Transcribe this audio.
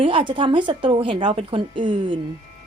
รืออาจจะทำให้ศัตรูเห็นเราเป็นคนอื่น